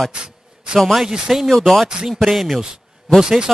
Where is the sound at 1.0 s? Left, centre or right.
Centre.